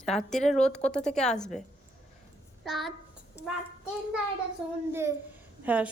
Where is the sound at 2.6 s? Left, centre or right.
Centre.